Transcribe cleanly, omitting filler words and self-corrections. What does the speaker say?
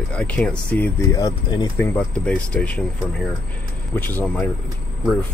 I can't see the anything but the base station from here, which is on my roof.